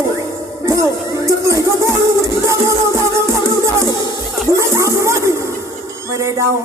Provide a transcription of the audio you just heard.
เดาจะเหนื่อยก็บอกเดาเดาเดาเดาเดาเดาเดามึงได้ทำไหม ไม่ได้เดา